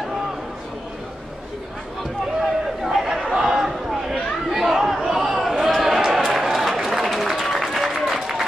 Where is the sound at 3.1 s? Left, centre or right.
Centre.